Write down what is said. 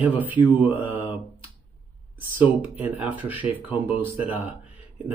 I have a few soap and aftershave combos that are